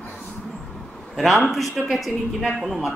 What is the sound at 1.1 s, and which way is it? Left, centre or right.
A man's voice, centre.